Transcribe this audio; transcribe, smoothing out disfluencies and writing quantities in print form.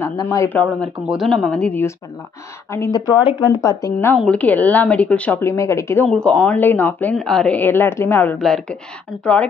அந்த மாதிரி ப்ராப்ளம் இருக்கும்போதும் நம்ம வந்து இது யூஸ் பண்ணலாம். அண்ட் இந்த ப்ராடக்ட் வந்து பார்த்திங்கன்னா உங்களுக்கு எல்லா மெடிக்கல் ஷாப்லேயுமே கிடைக்கிது. உங்களுக்கு ஆன்லைன், ஆஃப்லைன் எல்லா இடத்துலையுமே அவைலபிளாக இருக்குது. And product.